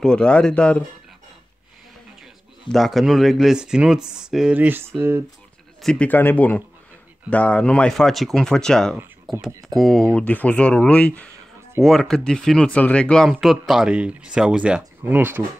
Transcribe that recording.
Are, dar dacă nu-l reglezi finuț, riști să țipi ca nebunul. Dar nu mai face cum făcea cu difuzorul lui, oricât de finuț îl reglam, tot tare se auzea. Nu știu.